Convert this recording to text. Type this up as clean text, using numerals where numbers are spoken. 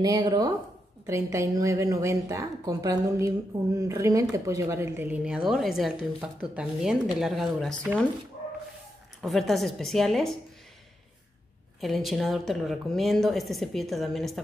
Negro, 39.90. Comprando un rímel te puedes llevar el delineador, es de alto impacto también, de larga duración. Ofertas especiales. El enchinador te lo recomiendo. Este cepillito también está